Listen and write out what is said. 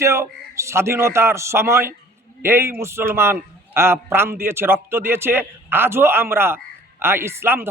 স্বাধীনতার সময় এই মুসলমান প্রাণ দিয়েছে, রক্ত দিয়েছে। আজও আমরা ইসলাম।